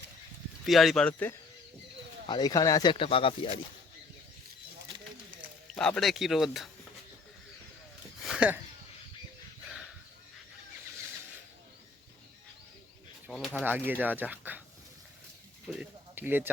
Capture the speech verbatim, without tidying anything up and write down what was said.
পিয়ারি পাড়তে। আর এখানে আছে একটা পাকা পিয়ারি। বাপরে কি রোদ। চলো তাহলে আগিয়ে যাওয়া যাক। টিলে।